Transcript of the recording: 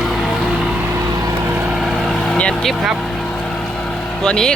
เนียนกิฟครับ ตัวนี้